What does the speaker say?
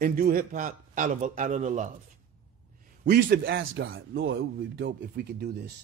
And do hip hop out of the love. We used to ask God, Lord, it would be dope if we could do this.